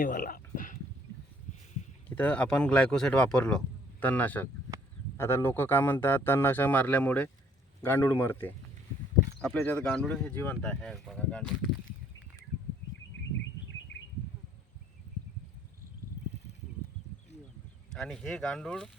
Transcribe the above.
वाला. इथं आपण ग्लायकोसेट वापरलो, तणनाशक. आता लोक का म्हणतात तणनाशक मारल्यामुळे गांडूळ मरते. आपल्या याच्यात गांडूळ हे जिवंत आहे. हे बघा गांडूळ. आणि हे गांडूळ.